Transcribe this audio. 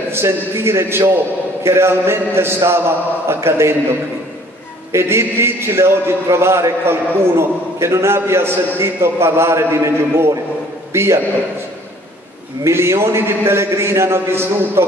Sentire ciò che realmente stava accadendo qui. È difficile oggi trovare qualcuno che non abbia sentito parlare di Medjugorje, Bijakovic. Milioni di pellegrini hanno vissuto